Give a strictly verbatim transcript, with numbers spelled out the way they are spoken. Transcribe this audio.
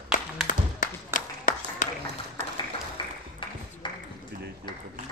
Bilek yapalım.